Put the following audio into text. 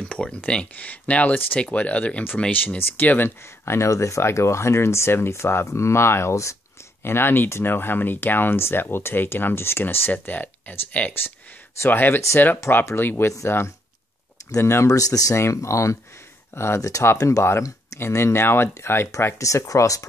Important thing. Now let's take what other information is given. I know that if I go 175 miles, and I need to know how many gallons that will take, and I'm just going to set that as X. So I have it set up properly with the numbers the same on the top and bottom. And then now I practice a cross